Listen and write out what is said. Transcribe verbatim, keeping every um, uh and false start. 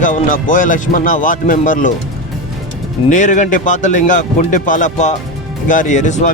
ఉన్న బోయ లక్ష్మణ, వార్డు మెంబర్లు నీరుగంటి పాతలింగ, కుంటి పాలప్ప గారి ఎర్రిస్వామి.